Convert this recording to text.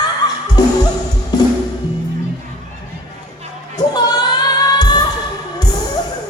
ผัว